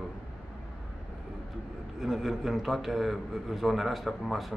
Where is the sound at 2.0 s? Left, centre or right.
Centre.